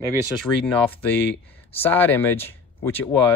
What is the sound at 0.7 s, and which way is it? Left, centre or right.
Speech, centre.